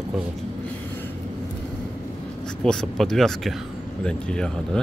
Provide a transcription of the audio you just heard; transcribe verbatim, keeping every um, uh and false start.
Такой вот способ подвязки. Гляньте, ягода, да?